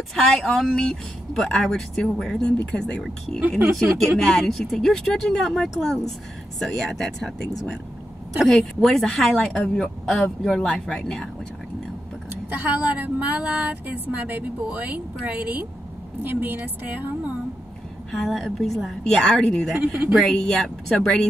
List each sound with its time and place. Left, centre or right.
0.1 s speech: centre
3.3 s speech: right
4.2 s a woman's voice: centre
8.5 s speech: centre
12.3 s speech: right
18.1 s a woman's voice: centre
19.8 s speech: right
20.2 s speech: centre